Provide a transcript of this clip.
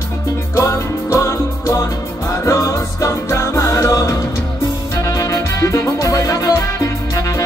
Con arroz con camarón. Y nos vamos bailando.